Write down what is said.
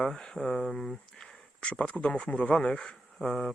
W przypadku domów murowanych